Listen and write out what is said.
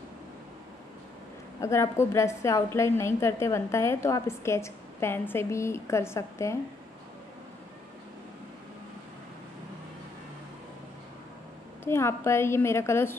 अगर आपको ब्रश से आउटलाइन नहीं करते बनता है तो आप स्केच पेन से भी कर सकते हैं। तो यहाँ पर ये मेरा कलर।